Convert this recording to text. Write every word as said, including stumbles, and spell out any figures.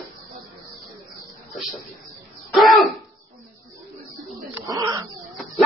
Come on!